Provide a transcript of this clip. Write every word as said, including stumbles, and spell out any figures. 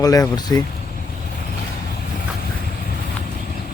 বলে পড়ছি।